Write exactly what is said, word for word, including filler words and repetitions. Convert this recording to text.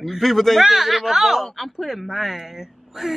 People think you can't get in my phone. Oh, I'm putting mine.